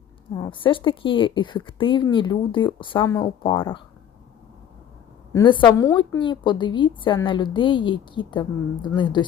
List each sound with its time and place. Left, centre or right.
0.3 s a woman's voice: centre
5.3 s a woman's voice: centre